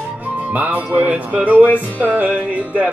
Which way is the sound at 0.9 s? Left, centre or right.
Right.